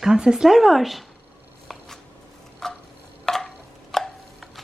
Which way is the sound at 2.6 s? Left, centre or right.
Centre.